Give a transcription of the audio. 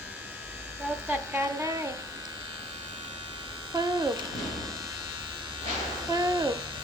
เราจัดการได้ ฟืบ ฟืบ